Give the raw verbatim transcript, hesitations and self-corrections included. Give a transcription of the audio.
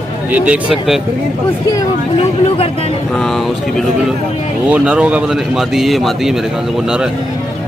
ये देख सकते हैं। उसकी वो ब्लू ब्लू करता है। हाँ, उसकी ब्लू ब्लू, वो नर होगा, पता नहीं मादी, ये मादी है मेरे ख्याल से, वो नर है।